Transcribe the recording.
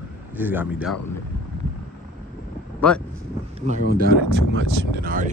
It just got me doubting it. But I'm not gonna doubt it too much. And then I already